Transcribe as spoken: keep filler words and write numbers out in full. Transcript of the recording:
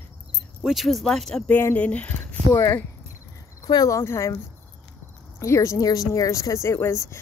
which was left abandoned for quite a long time, years and years and years, because it was